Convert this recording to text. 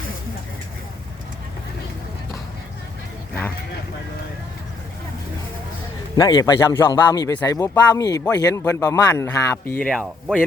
นะ นางเอกประจำช่องบ้าวมีไปใส่บ่บ้าวมีบ่เห็นเพิ่นประมาณ5 ปีแล้วบ่เห็น